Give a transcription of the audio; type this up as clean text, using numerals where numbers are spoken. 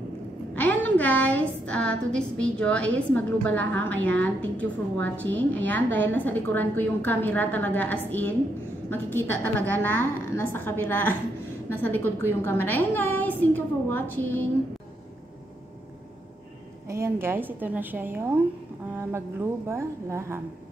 Ayan lang guys, to this video is magluba laham. Ayan, thank you for watching. Ayan, dahil nasa likuran ko yung camera talaga, as in, makikita talaga na nasa camera, nasa likod ko yung camera. Ayan guys, thank you for watching. Ayan guys, ito na siya yung magluba laham.